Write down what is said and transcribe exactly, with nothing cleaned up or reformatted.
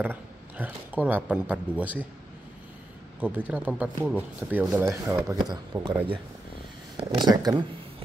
Hah, kok delapan empat dua sih? Gue pikir delapan empat puluh, tapi ya udahlah ya, nggak apa-apa, kita bongkar aja. Ini second.